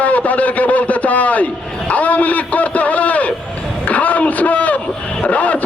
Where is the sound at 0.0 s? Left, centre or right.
Left.